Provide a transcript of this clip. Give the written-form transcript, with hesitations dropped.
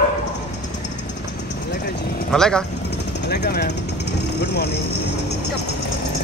Malaika. Malaika ma'am, good morning.